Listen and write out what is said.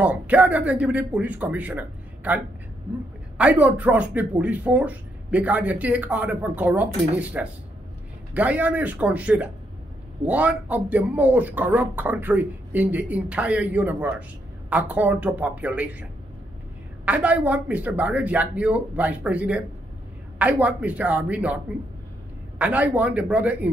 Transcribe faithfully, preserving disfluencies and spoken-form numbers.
Carry that and give it to the police commissioner. Can, I don't trust the police force because they take order from corrupt ministers. Guyana is considered one of the most corrupt country in the entire universe, according to population. And I want Mister Bharrat Jagdeo, Vice President. I want Mister Harvey Norton. And I want the brother in